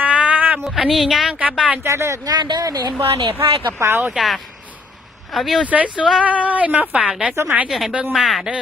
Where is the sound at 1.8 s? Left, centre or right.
Right.